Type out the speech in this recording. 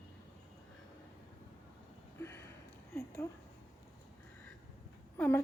এই তো আমার।